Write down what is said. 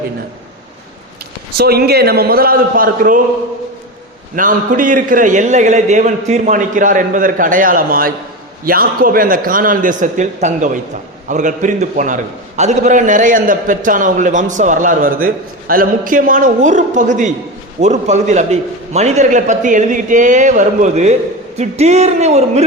அப்படின்னார். ஸோ இங்கே நம்ம முதலாவது பார்க்கிறோம், நாம் குடியிருக்கிற எல்லைகளை தேவன் தீர்மானிக்கிறார் என்பதற்கு அடையாளமாய் யாக்கோபை அந்த கானான் தேசத்தில் தங்க வைத்தார். அவர்கள் பிரிந்து போனார்கள். அதுக்கு பிறகு நிறைய அந்த பெற்றான அவங்களுடைய வம்ச வரலாறு வருது. அதுல முக்கியமான ஒரு பகுதியில் அப்படி மனிதர்களை பற்றி எழுதிக்கிட்டே வரும்போது திடீர்னு ஒரு மிருக